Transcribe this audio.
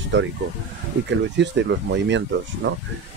Histórico y que lo hicisteis los movimientos, ¿no?